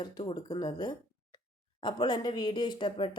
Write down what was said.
ചേർത്ത് കൊടുക്കുന്നത്. അപ്പോൾ എന്റെ വീഡിയോ ഇഷ്ടപ്പെട്ട